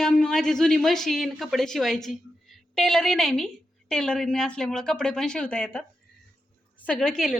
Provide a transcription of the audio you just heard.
माझी जुनी मशीन कपडे शिवायची. टेलरिंग आहे मी, टेलरिंग असल्यामुळं कपडे पण शिवता येतात. सगळं केलेलं.